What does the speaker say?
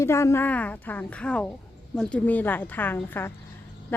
ด้านหน้าทางเข้ามันจะมีหลายทางนะคะ